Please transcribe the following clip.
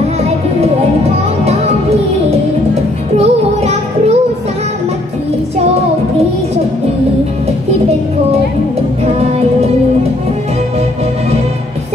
เพื่อนพ้องน้องพี่ รู้รักรู้สามัคคีโชคดีโชคดี ที่เป็นคนไทย